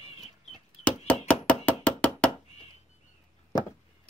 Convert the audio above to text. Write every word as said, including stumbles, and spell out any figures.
(no speech)